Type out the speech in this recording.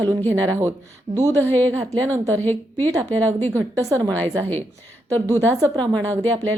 घालून घेणार आहोत. दूध हे घातल्यानंतर हे पीठ आपल्याला अगदी घट्टसर मळायचं आहे. तर दुधाचं प्रमाण अगदी आपल्याला.